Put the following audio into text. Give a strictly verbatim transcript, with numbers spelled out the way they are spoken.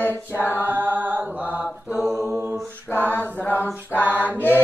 Leciała ptuszka z rączkami.